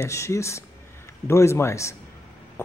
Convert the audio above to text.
X, 2 mais.